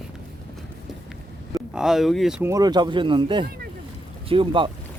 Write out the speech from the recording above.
아, 여기 숭어를 잡으셨는데 지금 막.